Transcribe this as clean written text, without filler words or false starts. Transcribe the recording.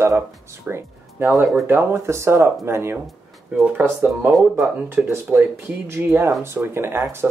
Setup screen. Now that we're done with the setup menu, we will press the mode button to display PGM so we can access